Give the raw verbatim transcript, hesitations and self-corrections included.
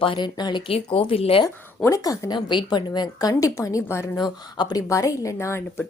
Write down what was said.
பாரு, நாளைக்கு கோவில்ல உனக்காக நான் வெயிட் பண்ணுவேன், கண்டிப்பா நீ வரணும். அப்படி வர இல்லைன்னா அனுப்பிட்டு.